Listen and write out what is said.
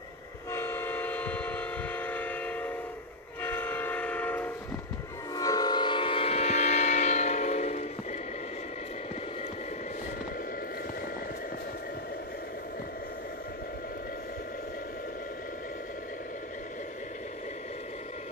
(no speech)